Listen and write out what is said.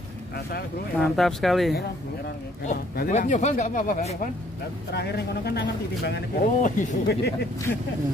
Asal bro. Mantap sekali. Berarti buat nyoba nggak apa-apa, Kak Irfan? Terakhir ning kono kan nggak ngerti timbangannya. Oh iya.